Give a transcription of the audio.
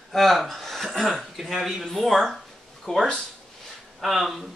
You can have even more, of course.